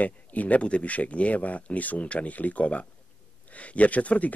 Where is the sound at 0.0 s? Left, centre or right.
Left.